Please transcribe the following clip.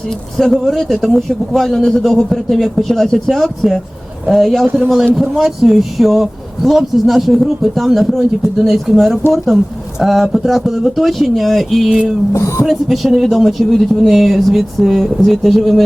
Це говорити, тому що буквально незадовго перед тим, як почалася ця акція, я отримала інформацію, що хлопці з нашої групи там на фронті під Донецьким аеропортом потрапили в оточення і, в принципі, ще невідомо, чи вийдуть вони звідти живими.